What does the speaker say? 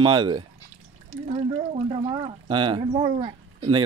இது இது வந்து 1.5 2 மாதம் விழுவேன். இன்னைக்கு.